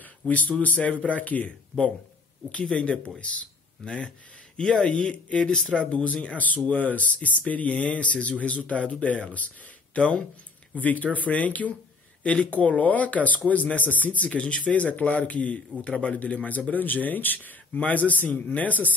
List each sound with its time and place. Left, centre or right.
0.2 s a man's voice: left